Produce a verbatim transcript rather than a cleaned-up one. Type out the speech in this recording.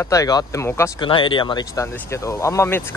屋台があってもおかしくないエリアまで来たんですけど、あんま見つか